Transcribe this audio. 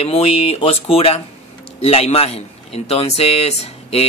Muy oscura la imagen. Entonces,